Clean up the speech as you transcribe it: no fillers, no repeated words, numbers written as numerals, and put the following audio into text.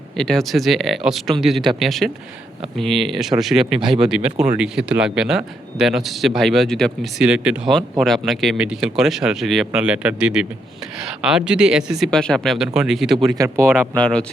এটা হচ্ছে যে অষ্টম দিয়ে যদি আপনি আসেন, আপনি সরাসরি আপনি ভাইবা দিবেন, কোনো লিখিত লাগবে না। দেন হচ্ছে যে ভাইবা যদি আপনি সিলেক্টেড হন, পরে আপনাকে মেডিকেল করে সরাসরি আপনার লেটার দিয়ে দিবে। আর যদি এসএসসি পাশে আপনি আবেদন করেন, লিখিত পরীক্ষার পর আপনার হচ্ছে।